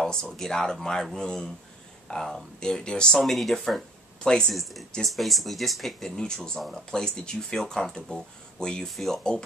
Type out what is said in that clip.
Or get out of my room. There's so many different places. Just basically just pick the neutral zone, a place that you feel comfortable, where you feel open.